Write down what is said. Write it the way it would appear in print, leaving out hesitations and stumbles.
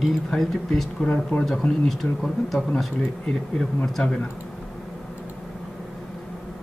Deal ফাইলটি paste করার পর যখন ইনস্টল করবেন তখন আসলে এরকম আর চাবে না।